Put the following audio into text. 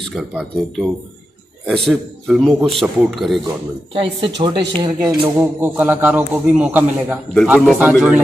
कर पाते हैं। तो ऐसे फिल्मों को सपोर्ट करे गवर्नमेंट। क्या इससे छोटे शहर के लोगों को, कलाकारों को भी मौका मिलेगा? बिल्कुल मौका मिलेगा।